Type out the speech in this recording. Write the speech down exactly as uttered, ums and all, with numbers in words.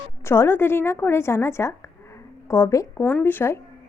চলো দেরি না করে জানা যাক কবে কোন বিষয়।